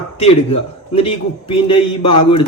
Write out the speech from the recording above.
കത്തി എടുക്കുക. എന്നിട്ട് ഈ കുപ്പീന്റെ ഈ ഭാഗം എടുത്ത്.